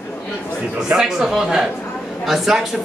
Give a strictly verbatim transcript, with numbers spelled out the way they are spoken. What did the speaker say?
Saxophone hat. A saxophone.